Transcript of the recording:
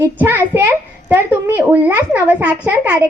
इच्छा असेल तर तुम्ही उल्हास नवसाक्षर कार्य.